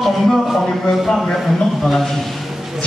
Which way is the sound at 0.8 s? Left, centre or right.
Centre.